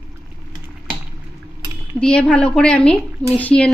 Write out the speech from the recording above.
দিয়ে ভালো করে আমি মিশিয়ে।